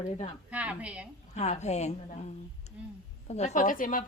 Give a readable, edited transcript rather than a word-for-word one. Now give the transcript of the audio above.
ได้นับ ห้าแผง ห้าแผง เพิ่นก็ แล้วคนก็สิมา